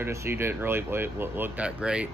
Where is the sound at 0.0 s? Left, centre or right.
Centre.